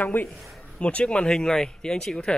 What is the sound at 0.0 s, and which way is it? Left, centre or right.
Speech, left.